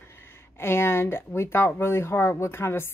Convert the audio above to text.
And we thought really hard what kind of